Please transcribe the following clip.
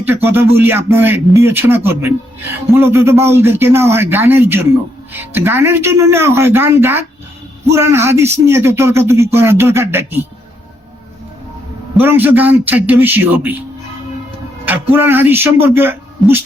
একটা কথা বলি, আপনারা বিবেচনা করবেন। মূলত তো বাউলদেরকে নেওয়া হয় গানের জন্য, তো গানের জন্য নেওয়া হয়, গান গাক, কুরআন হাদিস নিয়ে তো তর্কাতর্কি করার দরকারটা কি? বরঞ্চ গান চাইতে বেশি হবে। আর কোরআন হাদিস সম্পর্কে বুঝতে।